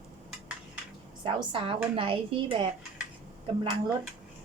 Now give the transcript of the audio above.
สาวๆคนไหนที่แบบ กำลังลด